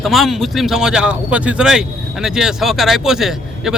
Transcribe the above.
તમામ મુસ્લિમ સમાજ ઉપસ્થિત રહી અને જે સહકાર આપ્યો છે એ.